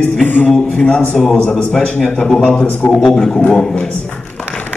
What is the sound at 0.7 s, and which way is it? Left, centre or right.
A man's voice, left.